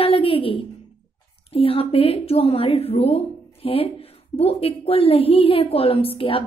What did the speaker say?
लगेगी? यहाँ पे जो हमारे रो हैं वो इक्वल नहीं है कॉलम्स के। आप।